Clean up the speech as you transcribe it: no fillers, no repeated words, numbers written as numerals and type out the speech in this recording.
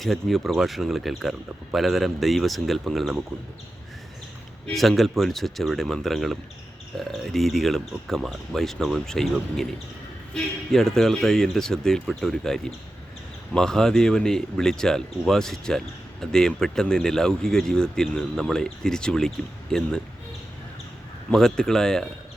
ആധ്യാത്മിക പ്രഭാഷണങ്ങൾ കേൾക്കാറുണ്ട്. അപ്പോൾ പലതരം ദൈവസങ്കല്പങ്ങൾ നമുക്കുണ്ട്. സങ്കല്പം അനുസരിച്ച് അവരുടെ മന്ത്രങ്ങളും രീതികളും ഒക്കെ മാറും. വൈഷ്ണവം, ശൈവം ഇങ്ങനെ. ഈ അടുത്ത കാലത്തായി എന്റെ ശ്രദ്ധയിൽപ്പെട്ട ഒരു കാര്യം, മഹാദേവനെ വിളിച്ചാൽ, ഉപാസിച്ചാൽ അദ്ദേഹം പെട്ടെന്ന് തന്നെ ലൗകിക ജീവിതത്തിൽ നിന്ന് നമ്മളെ തിരിച്ചു വിളിക്കും എന്ന് മഹത്തുക്കളായ